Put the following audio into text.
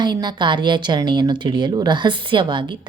ಕಾರ್ಯಾಚರಣೆಯನ್ನು ತಿಳಿಯಲು ರಹಸ್ಯವಾಗಿ.